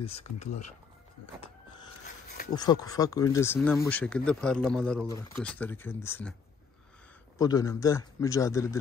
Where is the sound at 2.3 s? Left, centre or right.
Left.